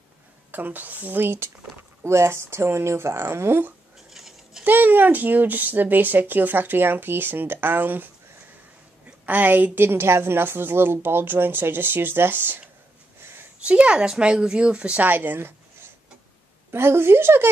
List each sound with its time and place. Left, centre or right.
0.5 s speech: right
4.1 s a sound: centre
4.6 s a woman's voice: right
9.8 s speech: right
13.6 s speech: right
15.0 s speech: right
16.7 s speech: right